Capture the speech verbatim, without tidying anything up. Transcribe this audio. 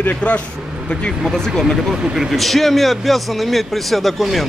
Краж таких мотоциклов, на которых вы передвигаетесь. Чем я обязан иметь при себе документ?